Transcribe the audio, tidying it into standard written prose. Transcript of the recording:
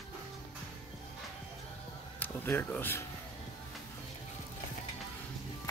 Oh, there it goes.